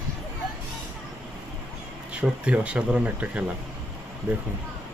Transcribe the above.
সত্যি অসাধারণ একটা খেলা, দেখুন।